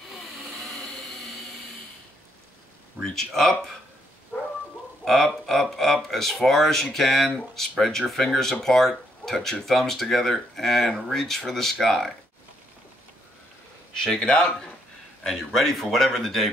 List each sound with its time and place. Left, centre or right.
0.1 s train: centre
3.0 s speech: centre
5.0 s speech: centre
14.0 s speech: centre